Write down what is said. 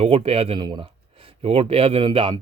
요걸 빼야 되는구나. 요걸 빼야 되는데 안.